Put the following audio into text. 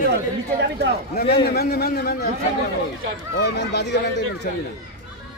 নিচে যাবি তো? না, ম্যান ম্যান man man, ওই ম্যান বাদিকে ম্যানটাই ছাড়বি না।